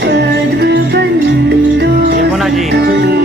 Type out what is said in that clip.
Yamuna ji.